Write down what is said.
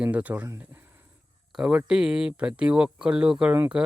చూడండి. కాబట్టి ప్రతి ఒక్కళ్ళు కనుక.